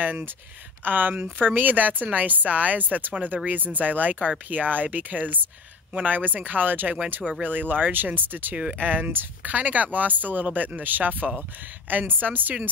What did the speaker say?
And for me, that's a nice size. That's one of the reasons I like RPI, because when I was in college, I went to a really large institute and kind of got lost a little bit in the shuffle. And some students